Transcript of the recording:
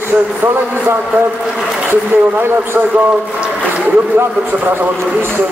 Solennizantem wszystkiego najlepszego, jubilatem, przepraszam, oczywiście.